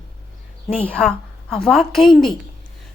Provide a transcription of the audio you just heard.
Neha అవాక్కైంది.